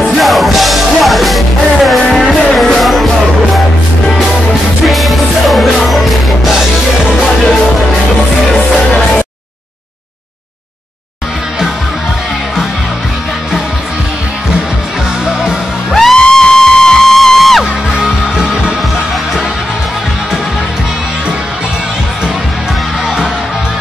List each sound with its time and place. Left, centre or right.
0.0 s music: centre
4.8 s music: centre
15.9 s music: centre
17.9 s music: centre